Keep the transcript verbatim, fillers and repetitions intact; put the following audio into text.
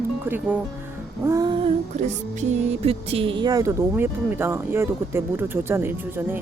그리고 와, 크리스피 뷰티 이 아이도 너무 예쁩니다. 이 아이도 그때 물을 줬잖아요, 일주일 전에.